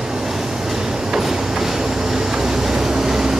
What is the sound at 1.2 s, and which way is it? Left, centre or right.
Train, centre.